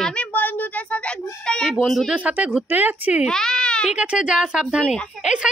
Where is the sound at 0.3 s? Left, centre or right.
Left; by 1.7 s centre.